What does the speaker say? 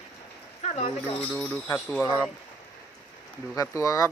ดูค่าตัวเขาครับ ดูค่าตัวครับ